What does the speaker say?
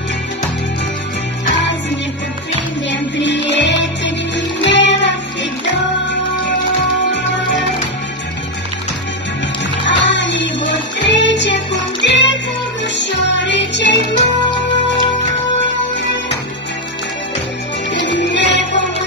Azi ne cuprindem prieteni, ne va fi dor. Anii vor trece cum trec ușor cei moi. Când ne vom